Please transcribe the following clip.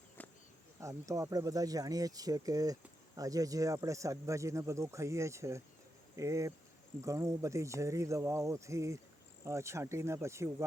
આમ તો આપણે બધા જાણીએ જ છીએ કે આજે જે આપણે શાકભાજીને બધું ખાઈએ છીએ એ ઘણું બધી ઝેરી દવાઓથી છાંટીને પછી.